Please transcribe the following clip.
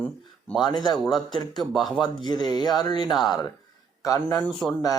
மனித குலத்திற்கு பகவத்கீதையை அருளினார். கண்ணன் சொன்ன